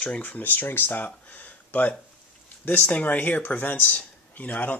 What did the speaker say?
String from the string stop. But this thing right here prevents, you know, I don't.